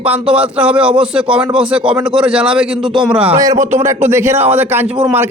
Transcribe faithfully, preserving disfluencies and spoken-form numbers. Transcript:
পান্তা ভাতটা হবে অবশ্যই কমেন্ট বক্সে কমেন্ট করে জানাবে কিন্তু তোমরা। এরপর তোমরা একটু দেখে নাও আমাদের কাঞ্চনপুর মার্কেট।